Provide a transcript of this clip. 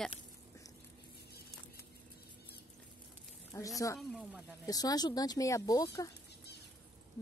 Eu sou um ajudante meia boca.